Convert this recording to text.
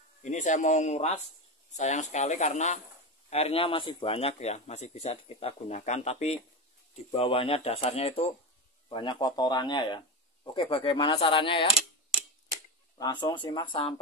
Ini saya mau nguras, sayang sekali karena airnya masih banyak ya, masih bisa kita gunakan, tapi di bawahnya dasarnya itu banyak kotorannya ya. Oke, bagaimana caranya ya? Langsung simak sampai.